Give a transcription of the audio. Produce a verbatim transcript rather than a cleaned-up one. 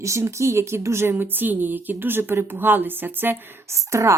Жінки, які дуже емоційні, які дуже перепугалися, це страх.